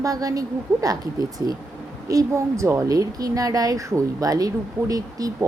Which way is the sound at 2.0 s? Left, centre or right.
Right.